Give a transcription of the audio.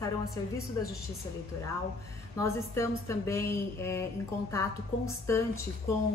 Estarão a serviço da Justiça Eleitoral. Nós estamos também em contato constante com